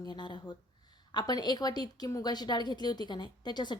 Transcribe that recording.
घेणार आहोत. आपण एक वाटी इतकी मुगाची डाळ घेतली होती का नाही, त्याच्यासाठी.